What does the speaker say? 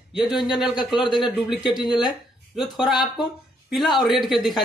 ये जो engine oil का कलर देख रहे हैं डुप्लीकेट इंजन है, जो थोड़ा आपको पीला और रेड के दिखाई।